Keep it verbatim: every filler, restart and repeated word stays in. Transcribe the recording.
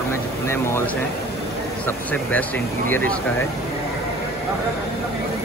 में जितने मॉल्स हैं सबसे बेस्ट इंटीरियर इसका है।